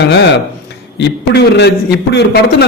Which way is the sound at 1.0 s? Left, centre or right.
Left.